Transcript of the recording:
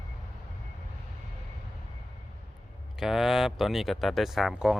ครับ ตอนนี้ก็ตัดได้สามกอง